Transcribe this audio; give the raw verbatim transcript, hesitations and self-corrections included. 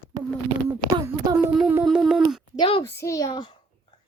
Bam bam bam bam bam bam bam bam bam. Gel ya.